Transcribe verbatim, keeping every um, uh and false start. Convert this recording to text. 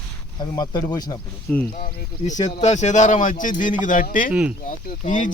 అవి మత్తడి పోసినప్పుడు ఉమ్. ఈ చెత్త చెదారం వచ్చి దీనికి తట్టి ఉమ్. ఈ.